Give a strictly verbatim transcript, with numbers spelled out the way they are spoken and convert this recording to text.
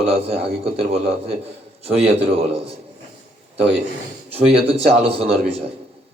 বলা আছে, হাকিকতের বলা আছে, শরীয়তেরও বলা আছে। তো শরীয়ত হচ্ছে আলোচনার বিষয়।